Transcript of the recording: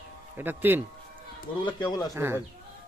এটা 3। গরুগুলো কেবল আসলো ভাই।